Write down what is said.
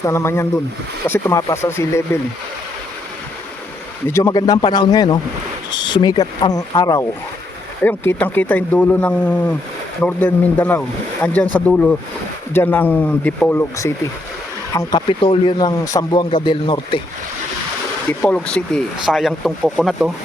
Na naman yan dun. Kasi tumataas ang sea level eh. Medyo magandang panahon ngayon, no? Sumikat ang araw. Ayun, kitang-kita yung dulo ng Northern Mindanao. Andyan sa dulo, dyan ang Dipolog City. Ang Kapitolyo ng Zamboanga del Norte. Dipolog City. Sayang tong coconut, oh.